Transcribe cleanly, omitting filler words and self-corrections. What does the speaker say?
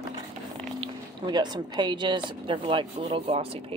We got some pages. They're like little glossy pages.